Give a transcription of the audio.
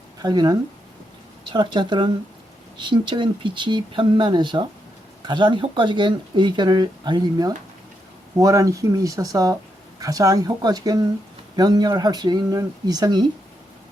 칼빈은 철학자들은 신적인 빛이 편만해서 가장 효과적인 의견을 알리며 우월한 힘이 있어서 가장 효과적인 명령을 할 수 있는 이성이.